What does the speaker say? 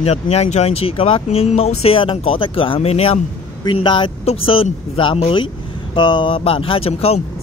Nhật nhanh cho anh chị các bác những mẫu xe đang có tại cửa hàng bên em. Hyundai Tucson giá mới, bản 2.0.